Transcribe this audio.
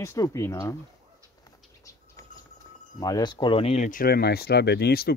Slupină, mai ales coloniile cele mai slabe din slupină.